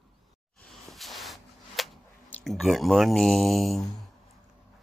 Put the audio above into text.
Good morning.